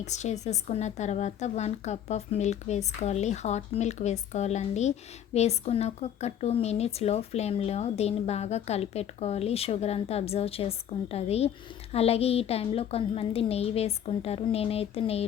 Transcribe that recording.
Mix చేసేసుకున్న తర్వాత 1 cup of milk వేసుకోవాలి. హాట్ మిల్క్ వేసుకోవాలండి. వేసుకున్నాక ఒక 2 మినిట్స్ లో ఫ్లేమ్లో దీన్ని బాగా కలిపెట్టుకోవాలి. షుగర్ అంతా అబ్జర్వ్ చేసుకుంటుంది. అలాగే ఈ టైంలో కొంతమంది నెయ్యి వేసుకుంటారు. నేనైతే నెయ్యి.